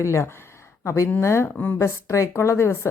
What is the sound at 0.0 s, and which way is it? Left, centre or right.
Speech, left.